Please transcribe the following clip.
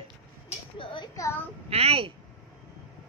Gửi con. Ai?